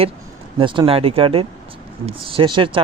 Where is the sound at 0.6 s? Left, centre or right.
Right.